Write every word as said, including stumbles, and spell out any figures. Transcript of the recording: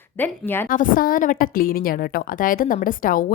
Then ഞാൻ അവസാനവട്ട cleaning ആണ് കേട്ടോ. അതായത് നമ്മുടെ സ്റ്റൗ.